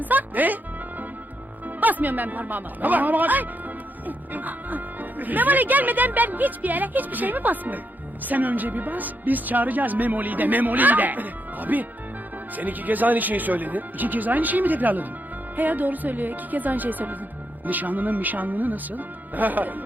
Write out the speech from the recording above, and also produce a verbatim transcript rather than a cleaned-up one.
Ne? Basmıyorum ben parmağımı. Bak bak. Memoli gelmeden ben hiçbir yere hiçbir şeyimi basmıyorum. Sen önce bir bas, biz çağıracağız Memoli'yi de Memoli'yi de. Abi sen iki kez aynı şeyi söyledin. İki kez aynı şeyi mi tekrarladın? He ya, doğru söylüyor. İki kez aynı şeyi söyledin. Nişanlının mişanlını nasıl?